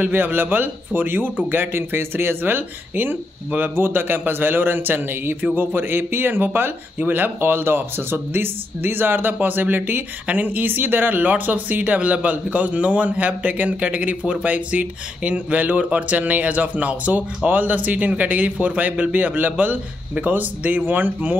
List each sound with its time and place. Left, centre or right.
0.0 s a man's voice: right